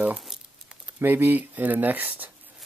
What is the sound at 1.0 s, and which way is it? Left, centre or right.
Speech, right.